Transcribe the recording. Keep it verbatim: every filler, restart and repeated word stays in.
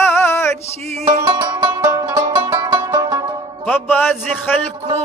شي. په بعضې خلکو.